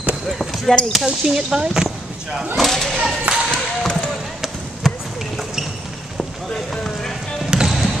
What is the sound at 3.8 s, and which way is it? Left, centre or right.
Basketball bounce, centre.